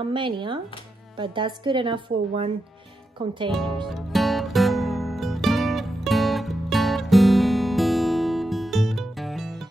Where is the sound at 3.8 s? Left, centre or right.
Centre.